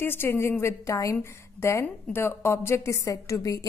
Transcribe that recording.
Is changing with time, then the object is said to be